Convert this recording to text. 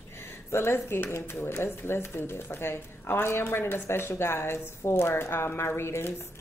So let's get into it. Let's do this, okay? Oh, I am running a special, guys, for my readings.